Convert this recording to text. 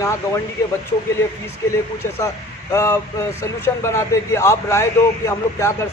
यहाँ गोवंडी के बच्चों के लिए फ़ीस के लिए कुछ ऐसा सोल्यूशन बनाते हैं कि आप राय दो कि हम लोग क्या कर।